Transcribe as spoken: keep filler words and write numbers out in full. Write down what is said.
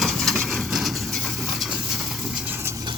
(no speech)